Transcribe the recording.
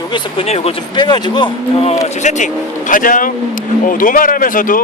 요거 있었거든요. 요거 좀 빼가지고 지금 세팅 가장 노멀하면서도.